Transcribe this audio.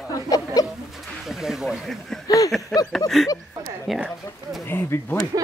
Yeah. Hey, big boy.